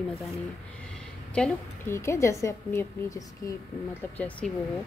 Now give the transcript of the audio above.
मज़ा नहीं है। चलो ठीक है, जैसे अपनी अपनी जिसकी मतलब जैसी वो हो।